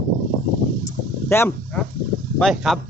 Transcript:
แซม ไปครับ